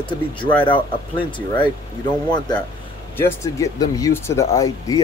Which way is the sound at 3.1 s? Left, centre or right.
Centre.